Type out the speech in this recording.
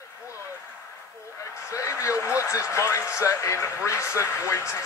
Word for Xavier Woods' mindset in recent weeks. He's